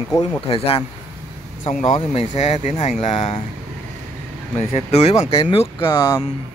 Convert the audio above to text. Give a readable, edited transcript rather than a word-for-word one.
Cỗi một thời gian, xong đó thì mình sẽ tiến hành là mình sẽ tưới bằng cái nước.